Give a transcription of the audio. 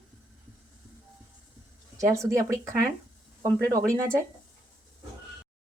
જ્યાર સુધી આપણી ખાંડ કમ્પ્લીટ ઓગળી ના જાય.